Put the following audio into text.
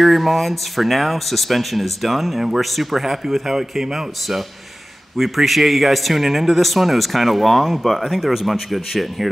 Mods, for now, suspension is done, and we're super happy with how it came out. So we appreciate you guys tuning into this one. It was kind of long, but I think there was a bunch of good shit in here.